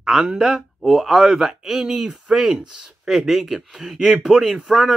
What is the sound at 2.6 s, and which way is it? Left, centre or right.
Speech, right.